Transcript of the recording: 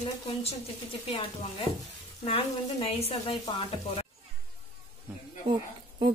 கொஞ்சம் திப்பி திப்பி ஆட்டுவாங்க. நாங்கள் வந்து நைஸாக தான் இப்போ ஆட்ட போகிறோம்.